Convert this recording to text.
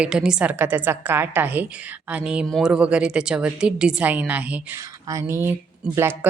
पैठणीसारखा त्याचा काठ आहे आणि मोर वगैरे त्याच्यावरती डिझाईन आहे आणि ब्लॅक.